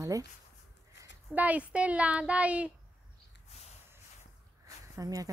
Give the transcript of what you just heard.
Dai Stella, dai! La mia.